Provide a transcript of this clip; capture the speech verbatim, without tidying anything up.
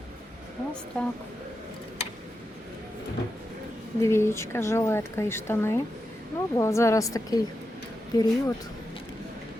Ось так. Двієчка, жилетка і штани. Ну, бо зараз такий період.